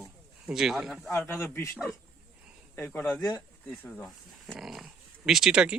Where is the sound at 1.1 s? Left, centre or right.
Left.